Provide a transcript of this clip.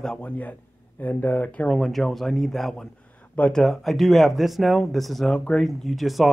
That one yet. And Carolyn Jones, I need that one. But I do have this now. This is an upgrade. You just saw.